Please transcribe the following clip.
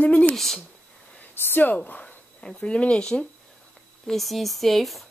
Elimination. So, time for elimination. Blissy is safe.